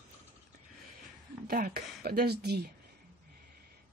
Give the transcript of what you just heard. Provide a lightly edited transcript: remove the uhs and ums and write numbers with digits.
Так, подожди.